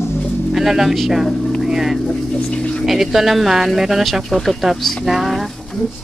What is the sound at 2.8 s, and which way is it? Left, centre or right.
Speech, centre.